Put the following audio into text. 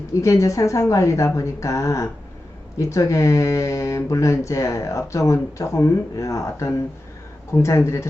이게 이제 생산관리다 보니까 이쪽에 물론 이제 업종은 조금 어떤 공장들이.